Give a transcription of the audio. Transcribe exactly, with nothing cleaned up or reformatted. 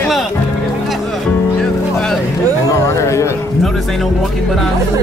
Hold on, I hear you. No, this ain't no walking, but I.